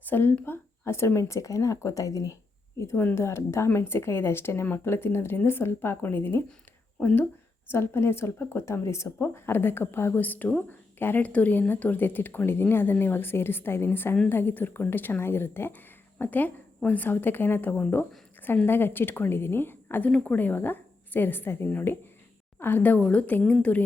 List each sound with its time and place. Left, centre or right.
0.1 s speech: left
2.9 s speech: left
3.2 s a woman's voice: left
7.0 s a woman's voice: left
7.7 s a woman's voice: left
9.1 s speech: left
10.2 s a woman's voice: left